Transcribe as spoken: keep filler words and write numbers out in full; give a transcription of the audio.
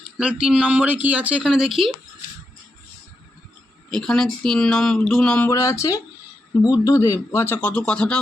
তাহলে তিন নম্বরে কি আছে এখানে দেখি। এখানে তিন নম্বর, দু নম্বরে আছে বুদ্ধদেব। ও আচ্ছা, কত কথাটা।